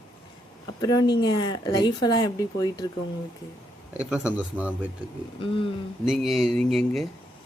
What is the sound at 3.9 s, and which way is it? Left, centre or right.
Speech, centre.